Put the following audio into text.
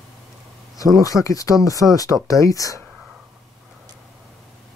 So it looks like it's done the first update.